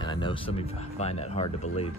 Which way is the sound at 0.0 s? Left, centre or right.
Centre.